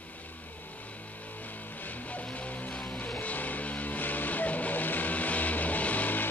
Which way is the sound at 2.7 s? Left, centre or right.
Centre.